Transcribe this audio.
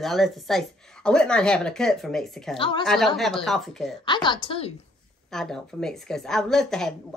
I love the States. I wouldn't mind having a cup from Mexico. Oh, I don't have a coffee cup. I got two. I don't from Mexico. So I would love to have.